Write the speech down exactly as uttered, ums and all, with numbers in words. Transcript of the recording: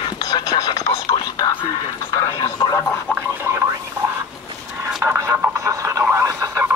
Trzecia Rzeczpospolita stara się z Polaków uczynić niewolników. Także poprzez wydumany system.